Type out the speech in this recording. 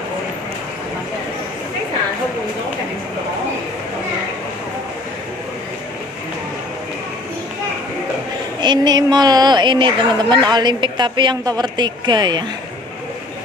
Ini mall ini teman-teman, Olympic, tapi yang tower 3 ya.